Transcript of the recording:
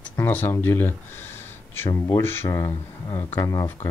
На самом деле, чем больше канавка,